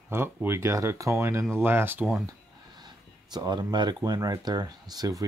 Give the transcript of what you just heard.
Oh, we got a coin in the last one. It's an automatic win right there. Let's see if we